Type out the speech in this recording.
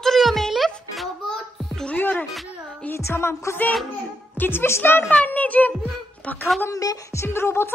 Duruyor mu Elif? Robot. Duruyor. İyi tamam. Kuzey gitmişler mi anneciğim? Bakalım bir. Şimdi robotu